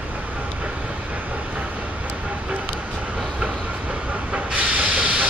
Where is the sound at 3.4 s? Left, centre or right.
Right.